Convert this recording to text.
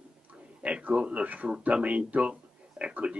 Ecco lo sfruttamento, ecco, di